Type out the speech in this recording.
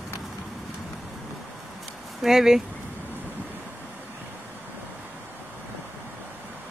Maybe.